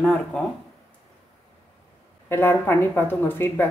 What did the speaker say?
இருக்கும். எல்லோரும் பண்ணி பார்த்து உங்கள் ஃபீட்பேக்.